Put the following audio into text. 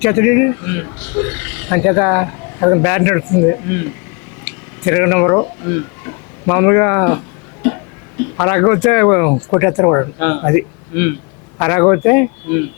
చేతడు అంచేత అతను బ్యాట్ నడుస్తుంది, తిరగనివ్వరు. మామూలుగా అలాగ వస్తే కొట్టేస్తారు కూడా. అది అలాగ వస్తే.